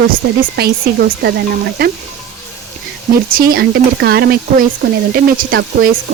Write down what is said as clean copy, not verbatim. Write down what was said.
వస్తుంది, స్పైసీగా వస్తుంది అన్నమాట. మిర్చి అంటే మీరు కారం ఎక్కువ వేసుకునేది ఉంటే మిర్చి తక్కువ వేసుకోండి.